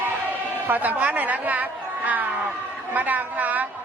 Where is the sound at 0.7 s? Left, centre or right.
Right.